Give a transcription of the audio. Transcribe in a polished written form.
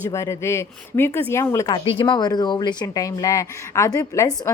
வருது, மியூக்கஸ் ஏன் உங்களுக்கு அதிகமாக வருது ஓவுலேஷன் டைமில், அது ப்ளஸ்.